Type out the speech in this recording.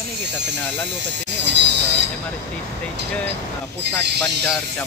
Ini kita kena lalu ke sini untuk ke MRT station, pusat bandar.